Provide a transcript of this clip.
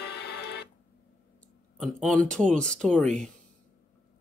An untold story.